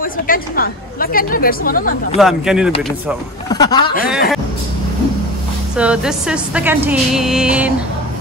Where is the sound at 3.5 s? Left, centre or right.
Centre.